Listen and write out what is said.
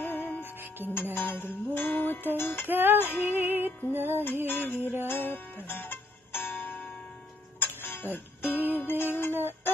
Kinalimutan kahit nahihirapan. Pag-ibig na.